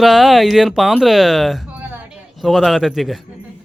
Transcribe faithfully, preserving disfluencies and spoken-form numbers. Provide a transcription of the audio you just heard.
ಇದೇನಪ್ಪ ಅಂದ್ರೆ ಹೋಗೋದಾಗತೈತಿ ಈಗ.